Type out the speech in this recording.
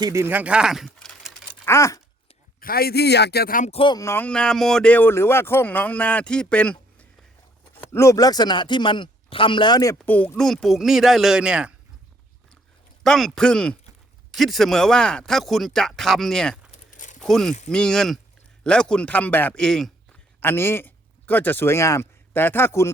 ที่ดินข้างๆ อ่ะ ใครที่อยากจะทำโคกหนองนาโมเดล หรือว่าโคกหนองนาที่เป็น รูปลักษณะที่มันทำแล้วเนี่ยปลูกนู่นปลูกนี่ได้เลยเนี่ย ต้องพึง คิดเสมอว่าถ้าคุณจะทำเนี่ย คุณมีเงินแล้วคุณทำแบบเอง อันนี้ก็จะสวยงาม แต่ถ้าคุณ